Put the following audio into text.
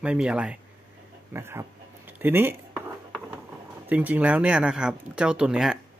ไม่มีอะไร นะครับ ทีนี้ จริงๆแล้วเนี่ยนะครับ เจ้าตัวเนี้ย